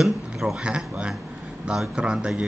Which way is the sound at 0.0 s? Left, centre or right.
Centre.